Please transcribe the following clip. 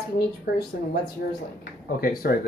Asking each person, what's yours like? Okay, sorry.